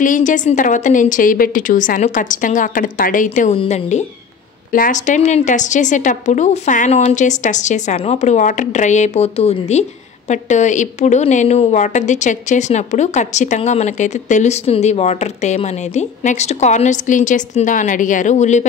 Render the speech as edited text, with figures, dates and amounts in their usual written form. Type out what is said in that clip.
Clean చేసిన తర్వాత నేను చేయబెట్టి చూశాను, ఖచ్చితంగా అక్కడ తడైతే ఉందండి. లాస్ట్ టైం నేను టెస్ట్ చేసేటప్పుడు ఫ్యాన్ ఆన్ చేసి టెస్ట్ చేశాను, అప్పుడు వాటర్ డ్రై అయిపోతూ ఉంది. బట్ ఇప్పుడు నేను వాటర్ది చెక్ చేసినప్పుడు ఖచ్చితంగా మనకైతే తెలుస్తుంది వాటర్ తేమ అనేది. Next corners clean చేస్తుందా అని అడిగారు. ఉల్లిపాయ.